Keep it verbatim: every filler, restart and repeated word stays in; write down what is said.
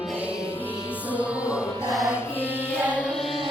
ದೇಹಿ.